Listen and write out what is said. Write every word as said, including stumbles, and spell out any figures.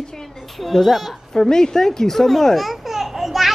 Is that for me? Thank you so much.